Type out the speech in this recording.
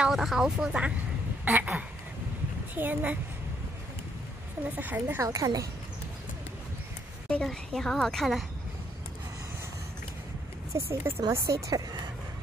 的好复杂，天哪，真的是很好看嘞！这个也好好看啊。这是一个什么 sitter？